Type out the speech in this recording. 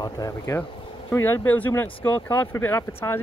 There we go. So we had a bit of Zoominite scorecard for a bit of advertising.